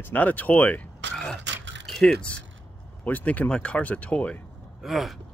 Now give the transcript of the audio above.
It's not a toy. Kids, always thinking my car's a toy. Ugh.